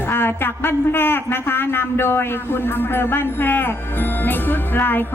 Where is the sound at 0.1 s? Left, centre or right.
Left.